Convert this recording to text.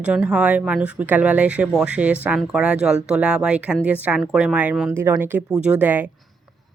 হয়, মানুষ বিকালবেলা এসে বসে, স্নান করা, জল তোলা, বা এখান দিয়ে স্নান করে মায়ের মন্দিরে অনেকে পুজো দেয়।